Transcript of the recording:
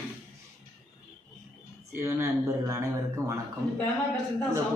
சிவன அன்பர்கள் அனைவருக்கும் வணக்கம். இந்த.